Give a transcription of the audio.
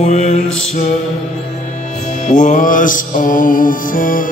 Winter was over.